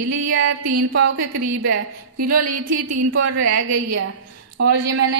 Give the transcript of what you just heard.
ली है, 3 पाव के करीब है, किलो ली थी, 3 पाव रह गई है। और ये मैंने।